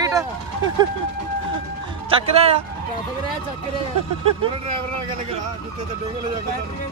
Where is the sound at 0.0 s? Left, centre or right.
Centre.